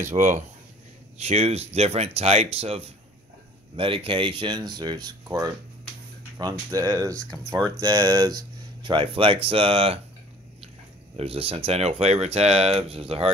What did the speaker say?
We'll choose different types of medications. There's Frontes, Comfortes, Triflexa. There's the Centennial Flavor Tabs. There's the Heart.